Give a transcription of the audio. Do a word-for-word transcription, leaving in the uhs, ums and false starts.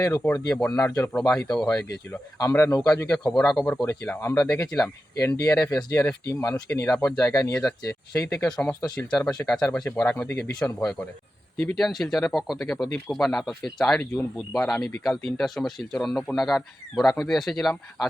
এর উপর দিয়ে বন্যার জল প্রবাহিত হয়ে গিয়েছিল। আমরা নৌকাযুগে খবরাখবর করেছিলাম, আমরা দেখেছিলাম NDRF, SDRF team মানুষকে নিরাপদ জায়গায় নিয়ে যাচ্ছে। সেই থেকে সমস্ত শিলচরবাসী, কাছাড়বাসী বরাক নদীকে ভীষণ ভয় করে। টিভি টেন শিলচরের পক্ষ থেকে প্রদীপ কুমার নাথ। আজকে চার জুন বুধবার আমি বিকাল তিনটার সময় শিলচর অন্নপূর্ণাঘাট বরাক নদীতে এসেছিলাম। আজ।